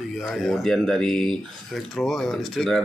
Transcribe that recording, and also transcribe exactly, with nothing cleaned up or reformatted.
Tiga, ya. Kemudian dari elektro, listrik.